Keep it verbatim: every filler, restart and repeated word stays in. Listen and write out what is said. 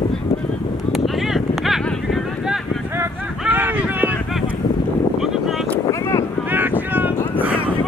Here. Look across. Come up. Action.